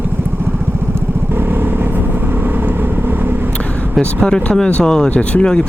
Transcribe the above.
베스파를 타면서 이제 출력이